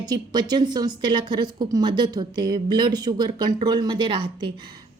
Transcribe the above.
याची पचन संस्थेला खरंच खूप मदत होते, ब्लड शुगर कंट्रोलमध्ये राहते.